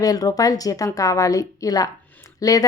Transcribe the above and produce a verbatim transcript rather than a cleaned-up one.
వేల రూపాయలు జీతం కావాలి ఇలా. లేదా.